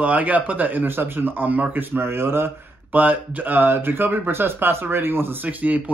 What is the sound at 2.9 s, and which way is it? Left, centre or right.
Speech, right.